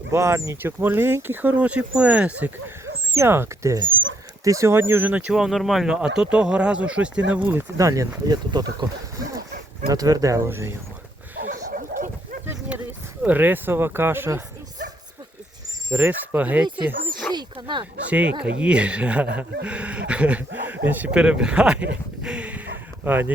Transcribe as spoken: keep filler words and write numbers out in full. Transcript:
Барнічок, маленький хороший песик. Як ти? Ти сьогодні вже ночував нормально, а то того разу щось ти на вулиці. Далі я тут отако на тверде ложу йому. Сьогодні рис. Рисова каша, Рис і спагетті. Рис, спагетті, Дивись, шийка, на. Шийка, їжа. Він ще перебирає. А, ні.